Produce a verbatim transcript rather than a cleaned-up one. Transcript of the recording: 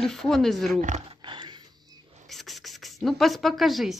Телефон из рук. Кс-кс-кс-кс. Ну, пос- покажись.